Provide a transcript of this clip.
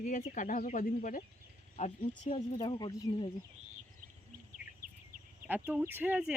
গেছে, কাটা হবে কদিন পরে। আর উচ্ছে গাছগুলো দেখো কত সুন্দর হয়েছে, এত উচ্ছে আছে।